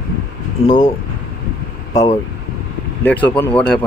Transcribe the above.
No power. Let's open what happened.